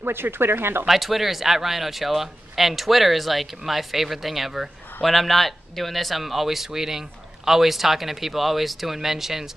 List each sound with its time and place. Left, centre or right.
0.0 s speech: right
0.8 s speech: centre